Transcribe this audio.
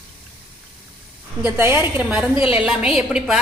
இங்கே தயாரிக்கிற மருந்துகள் எல்லாமே எப்படி